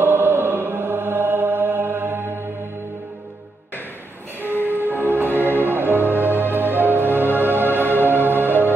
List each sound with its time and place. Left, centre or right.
0.0 s chant: right
4.6 s music: right